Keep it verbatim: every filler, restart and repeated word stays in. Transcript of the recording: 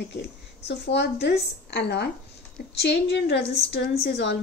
Nickel. So for this alloy, the change in resistance is almost.